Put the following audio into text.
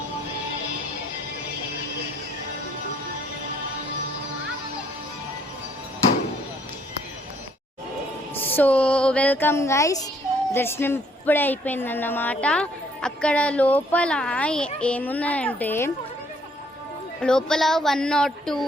So welcome guys, దర్శనం ఇప్పుడే అయిపోయిందన్నమాట. అక్కడ లోపల ఏమున్నాయంటే లోపల 102.